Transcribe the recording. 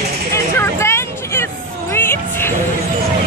And revenge is sweet.